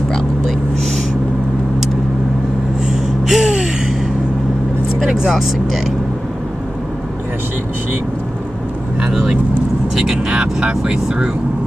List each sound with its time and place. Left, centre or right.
2.9 s gasp: centre
5.3 s speech: centre
9.1 s speech: centre